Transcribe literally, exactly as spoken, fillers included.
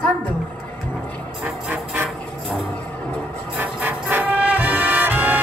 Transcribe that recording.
Sando.